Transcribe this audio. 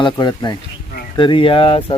मला कळत नाही. तरी या.